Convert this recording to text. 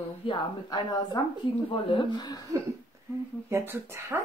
Ja, mit einer samtigen Wolle. Ja, total.